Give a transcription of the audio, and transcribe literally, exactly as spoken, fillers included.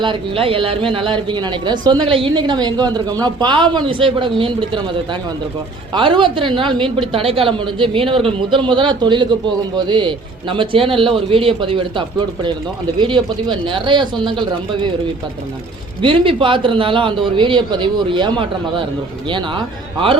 நல்லா இருக்கீங்களா? எல்லாருமே நல்லா இருப்பீங்கன்னு நினைக்கிறேன். சொந்தங்களை, இன்னைக்கு நம்ம எங்கே வந்திருக்கோம்னா பாம்பன் விசைப்படகு மீன்பிடி துறைமுகத்துக்கு தாங்க வந்திருக்கோம். அறுபத்தி ரெண்டு நாள் மீன்பிடி தடைக்காலம் முடிஞ்சு மீனவர்கள் முதல் முதலாக தொழிலுக்கு போகும்போது நம்ம சேனலில் ஒரு வீடியோ பதிவு எடுத்து அப்லோட் பண்ணியிருந்தோம். அந்த வீடியோ பதிவை நிறைய சொந்தங்கள் ரொம்பவே விரும்பி பார்த்துருந்தாங்க. விரும்பி பார்த்துருந்தாலும் அந்த ஒரு வீடியோ பதிவு ஒரு ஏமாற்றமாக தான் இருந்திருக்கும். ஏன்னா அறு